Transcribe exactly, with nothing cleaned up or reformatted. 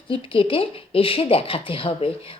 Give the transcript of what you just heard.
Ticket কেটে এসে দেখাতে হবে।